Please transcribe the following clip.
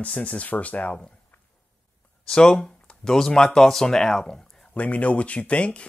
Since his first album. So, those are my thoughts on the album. Let me know what you think.